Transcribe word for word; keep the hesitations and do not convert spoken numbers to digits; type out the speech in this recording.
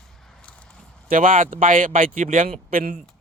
แต่ว่าใบใบจีบเลี้ยงเป็น